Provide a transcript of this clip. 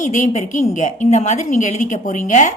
இதையும் பெருக்கி இங்க, இந்த மாதிரி நீங்க எழுதிக்க போறீங்க.